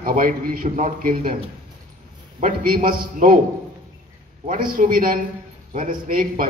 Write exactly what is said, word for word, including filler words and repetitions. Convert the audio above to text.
Abide, we should not kill them. But we must know what is to be done when a snake bites.